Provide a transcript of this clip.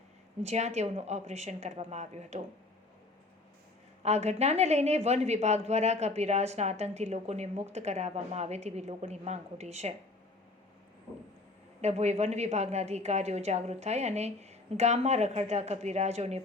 જ્યાં તેઓનું ઓપરેશન કરવામાં આવ્યું હતું. આ ઘટનાને લઈને વન વિભાગ દ્વારા કપિરાજના આતંકથી લોકોને મુક્ત કરાવવામાં આવે તેવી લોકોની માંગ ઉઠી છે. ડભોઈ વન વિભાગના અધિકારીઓ જાગૃત થાય અને ગામમાં રખડતા કપિરાજોને